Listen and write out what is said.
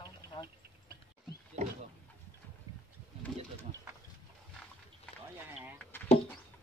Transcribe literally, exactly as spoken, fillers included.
Chết được không? Chết được không? Bỏ ra nè.